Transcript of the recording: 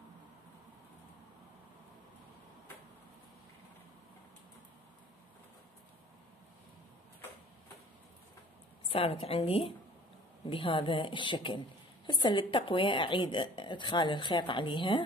صارت عندي بهذا الشكل. هسه للتقوية أعيد إدخال الخيط عليها.